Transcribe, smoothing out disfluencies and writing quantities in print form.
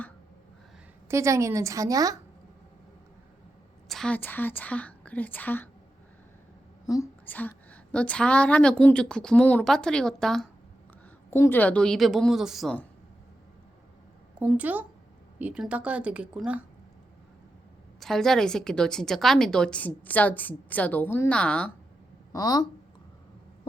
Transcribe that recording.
대장이는 자냐? 자, 자, 자. 그래, 자. 응? 자. 너 잘하면 공주 그 구멍으로 빠뜨리겠다. 공주야, 너 입에 뭐 묻었어? 공주? 입 좀 닦아야 되겠구나. 잘 자라, 이 새끼. 너 진짜 까미, 너 진짜, 진짜 너 혼나. 어?